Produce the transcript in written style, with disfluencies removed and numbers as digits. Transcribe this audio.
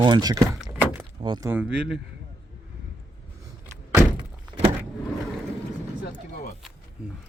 Балончика в автомобілі. 50 кВт.